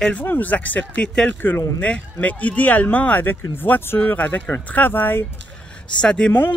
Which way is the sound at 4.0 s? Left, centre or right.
Left.